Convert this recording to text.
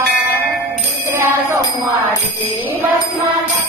दुसऱ्या सोमवारी भस्म.